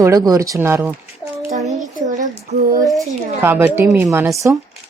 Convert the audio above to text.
చూడగోరుచున్నారు. తొంగి చూడగోరుచున్నారు. కాబట్టి మీ మనసు.